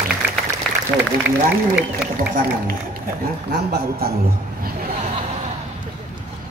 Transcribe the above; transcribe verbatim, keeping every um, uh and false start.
Tuh, gue bilangin lu pakai tepuk tangan. Nah, nambah utang lu.